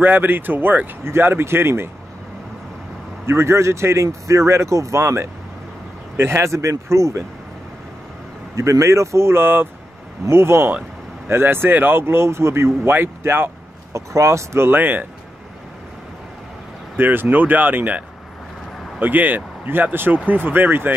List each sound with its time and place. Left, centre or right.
0.0 s a man's voice: right
3.3 s speech: right
8.5 s a man's voice: right
13.9 s speech: right
14.7 s a man's voice: right
16.9 s a man's voice: right